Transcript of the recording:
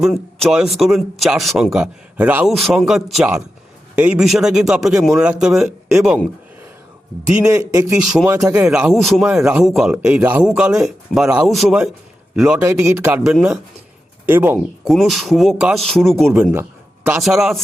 Choice করবেন 4 সংখ্যা, রাহুর সংখ্যা 4। এই বিষয়টা কিন্তু আপনাকে মনে রাখতে হবে। এবং দিনে একটি সময় থাকে রাহু সময়, রাহুকাল। এই রাহুকালে বা রাহু সময় লটারি টিকিট কাটবেন না এবং কোনো শুভ কাজ শুরু করবেন না। তাছাড়া।